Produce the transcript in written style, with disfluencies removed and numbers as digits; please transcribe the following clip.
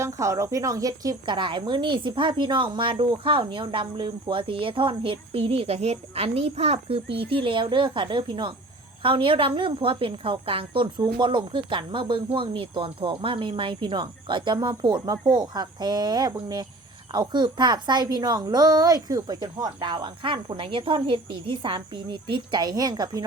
รื่องข้าวดอกพี่น้อง เฮ็ดคลิปก็ได้ มื้อนี้สิพาพี่น้องมาดูข้าวเหนียวดำลืมผัวที่ยายทอนเฮ็ด ปีนี้ก็เฮ็ด อันนี้ภาพคือปีที่แล้วเด้อค่ะเด้อพี่น้อง ข้าวเหนียวดำลืมผัวเป็นข้าวกลางต้นสูงบ่ล้มคือกัน มาเบิ่งฮวงนี่ตอนถอกมาใหม่ๆ พี่น้อง ก็จะมาโพดมาโพคักแท้ เบิ่งแน่ เอาคืบทาบใส่พี่น้องเลย คืบไปจนฮอดดาวอังคารพุ้นนะ ยายทอนเฮ็ดปีที่ 3 ปีนี้ติดใจแฮงค่ะพี่น้อง